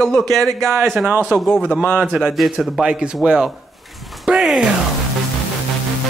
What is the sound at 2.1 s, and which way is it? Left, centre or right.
A man's voice, centre.